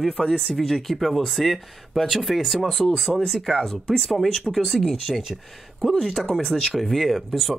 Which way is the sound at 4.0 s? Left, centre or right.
Centre.